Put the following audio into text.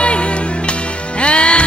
And